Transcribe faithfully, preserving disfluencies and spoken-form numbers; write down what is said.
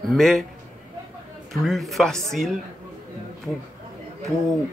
Mais plus facile pou, pou.